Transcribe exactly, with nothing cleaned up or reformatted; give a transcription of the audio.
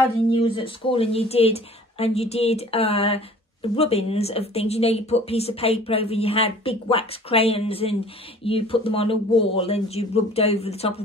And you was at school and you did and you did uh, rubbings of things. You know, you put a piece of paper over and you had big wax crayons and you put them on a wall and you rubbed over the top of.